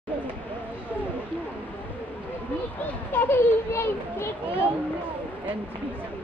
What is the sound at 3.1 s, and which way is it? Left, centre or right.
A child's voice, left.